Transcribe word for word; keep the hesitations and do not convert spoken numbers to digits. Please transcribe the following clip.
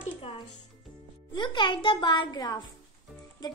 Cars. Look at the bar graph. The